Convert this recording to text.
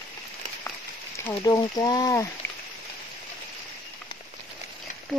เข้าดงจ้า